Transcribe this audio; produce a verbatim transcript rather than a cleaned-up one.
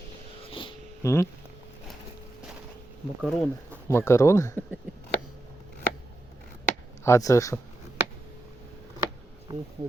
М? Макарони. Макарони? А це що? Це.